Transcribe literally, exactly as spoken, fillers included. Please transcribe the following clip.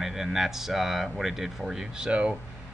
And that's uh, what it did for you. So.